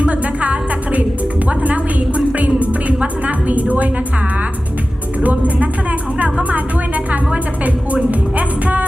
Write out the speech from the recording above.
หมึกนะคะจักริดวัฒนวี คุณปรินปรินวัฒนวีด้วยนะคะ รวมถึงนักแสดงของเราก็มาด้วยนะคะ ไม่ว่าจะเป็นคุณเอสเธอ